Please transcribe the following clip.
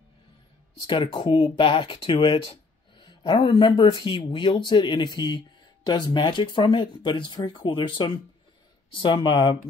It's got a cool back to it. I don't remember if he wields it and if he does magic from it, but it's very cool. There's some